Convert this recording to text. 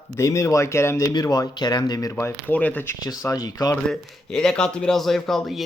Demirbay, Kerem Demirbay, Kerem Demirbay. Forvet açıkçası sadece Icardi. Yedek hattı biraz zayıf kaldı.